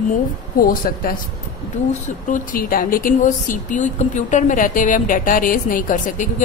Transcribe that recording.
Move हो सकता है 2 to 3 time, लेकिन वो सीपीयू कंप्यूटर में रहते हुए हम डाटा इरेज नहीं कर सकते, क्योंकि।